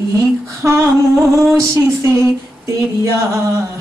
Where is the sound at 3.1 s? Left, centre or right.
Right.